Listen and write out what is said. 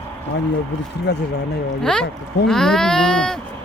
아니요, 물이 들어가질 않아요. 이게 딱 공이 내리면.